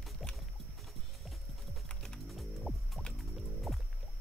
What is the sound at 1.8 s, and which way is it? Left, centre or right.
Music, centre.